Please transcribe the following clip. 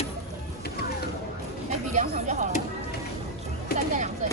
哎，比两场就好了，3战2胜。